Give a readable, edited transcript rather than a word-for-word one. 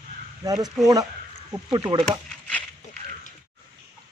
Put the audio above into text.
അര സ്പൂണ് ഉപ്പിട്ട് കൊടുക്കാം.